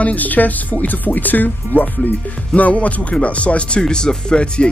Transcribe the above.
Inch chest, 40 to 42, roughly. Now, what am I talking about? Size 2, this is a 38.